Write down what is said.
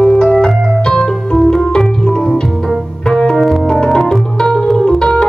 (no speech)